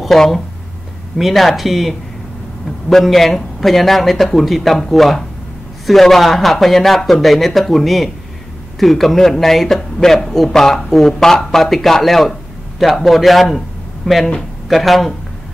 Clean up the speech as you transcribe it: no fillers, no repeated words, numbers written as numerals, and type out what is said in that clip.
ຄອງ ມີໜ້າທີ່ເບິ່ງແຍງພະຍານາກໃນຕະກູນທີ່ຕ່ຳກວ່າ. ເຊື່ອວ່າຫາກພະຍານາກຕົນໃດໃນຕະກູນນີ້ຖືກຳເນີດໃນແບບໂອປະປາຕິກະແລ້ວ ຈະບໍ່ຢ້ານແມ່ນກະທັ່ງ